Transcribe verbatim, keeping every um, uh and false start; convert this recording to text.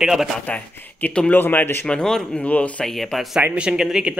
का बताता है कि तुम लोग हमारे दुश्मन हो और वो सही है। पर साइड मिशन के अंदर ये कितना।